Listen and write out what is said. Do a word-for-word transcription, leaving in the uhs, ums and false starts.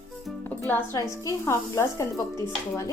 ఒక గ్లాస్ రైస్కి half glass కందిపప్పు తీసుకోవాలి.